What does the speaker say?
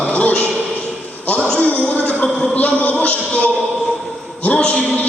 Гроші. Але якщо говорити про проблему грошей, то гроші.